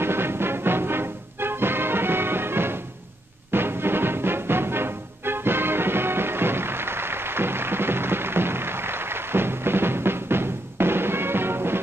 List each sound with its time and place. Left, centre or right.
0.0 s music: right